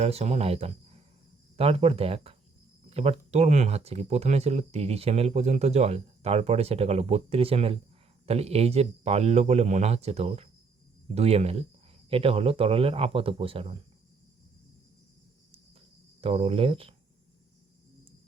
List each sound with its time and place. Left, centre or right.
0.0 s speech: right
16.2 s speech: right